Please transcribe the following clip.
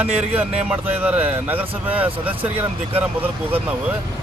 ನೀರಿಗೆ ಅನ್ಯಾಯ ಮಾಡ್ತಾ ಇದ್ದಾರೆ. ನಗರಸಭೆ ಸದಸ್ಯರಿಗೆ ನಮ್ಮ ಧಿಕ್ಕಾರ ಮೊದಲು ಹೋಗೋದು ನಾವು.